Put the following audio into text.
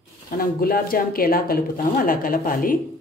మనం గులాబ్ జామ్కి ఎలా కలుపుతామో అలా కలపాలి.